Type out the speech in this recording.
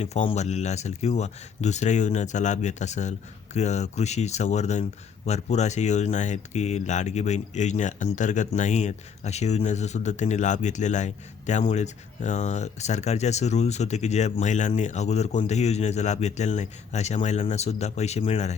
Form भरलेला असेल किंवा दुसऱ्या योजनेचा लाभ घेत असेल, कृषी संवर्धन, भरपूर असे योजना आहेत की लाडकी बहीण योजनेअंतर्गत नाही आहेत, अशा योजनेचासुद्धा त्यांनी लाभ घेतलेला आहे. त्यामुळेच सरकारचे असे रूल्स होते की ज्या महिलांनी अगोदर कोणत्याही योजनेचा लाभ घेतलेला नाही अशा महिलांनासुद्धा पैसे मिळणार आहे.